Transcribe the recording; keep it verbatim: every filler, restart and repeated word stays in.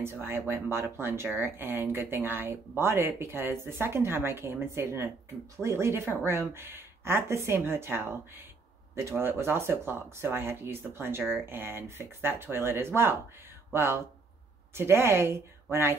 And so I went and bought a plunger, and good thing I bought it because the second time I came and stayed in a completely different room at the same hotel, the toilet was also clogged. So I had to use the plunger and fix that toilet as well. Well, today when I